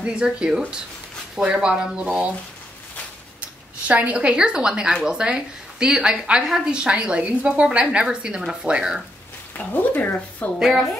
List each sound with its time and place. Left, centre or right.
0.0 s a woman's voice: centre
3.8 s a woman's voice: centre
9.6 s speech: left
10.6 s a woman's voice: centre